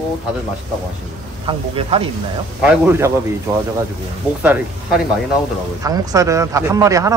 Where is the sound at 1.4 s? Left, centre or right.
Centre.